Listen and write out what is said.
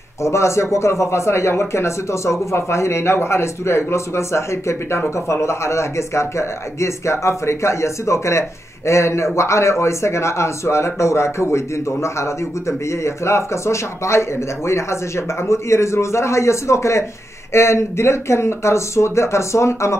Qodobadaas iyo kuwo kaloo faahfaahsanayaan warkeena si toosa ugu faahfaahinaynaa. Waxaana stuudiya igula sugan saaxiibka Bidhaan oo ka faallooda xaaladaha Geeska Afrika, iyo sidoo kale Wacane oo isagana aan su-aalo dhowra ka weydiin doono xaaladihii ugu dambeeyey ee khilaafka soo shaxbaxay ee Madaxweyne Xasan Sheekh Maxamuud iyo ra-iisul wasaaraha, iyo sidoo kale dilalkan qarsoon ama.